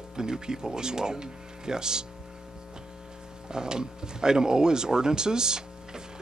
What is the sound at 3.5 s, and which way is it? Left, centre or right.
Speech, right.